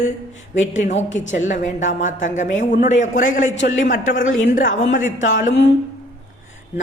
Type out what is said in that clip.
வெற்றி நோக்கி செல்ல வேண்டாமா தங்கமே? உன்னுடைய குறைகளை சொல்லி மற்றவர்கள் இன்று அவமதித்தாலும்.